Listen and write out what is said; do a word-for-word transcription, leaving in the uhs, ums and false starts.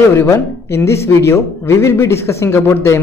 Everyone, in this video we will be discussing about the